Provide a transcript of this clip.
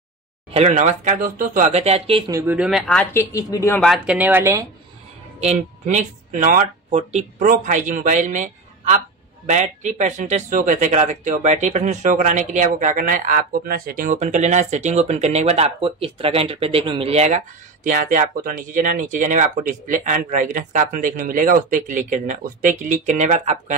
Hello नमस्कार दोस्तों, स्वागत है आज के इस न्यू वीडियो में। आज के इस वीडियो में बात करने वाले हैं Infinix Note 40 Pro 5G mobile में आप battery percentage show कैसे करा सकते हो। Battery percentage show कराने के लिए आपको क्या करना है, आपको अपना सेटिंग ओपन कर लेना है। सेटिंग ओपन करने के बाद आपको इस तरह का इंटरफेस देखने को मिल जाएगा। तो यहाँ से आपको थोड़ा नीचे जाना है। नीचे जाने में आपको display and brightness का ऑप्शन देखने को मिलेगा, उस पर क्लिक कर देना। उस पर क्लिक करने के बाद आपको